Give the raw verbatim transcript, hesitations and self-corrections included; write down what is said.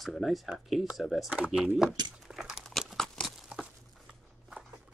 Of a nice half case of S P Game Used.